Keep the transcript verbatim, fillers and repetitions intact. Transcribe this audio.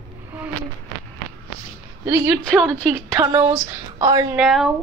The utility tunnels are now.